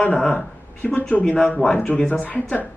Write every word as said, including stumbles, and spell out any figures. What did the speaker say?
나 피부 쪽이나 뭐 안쪽에서 살짝.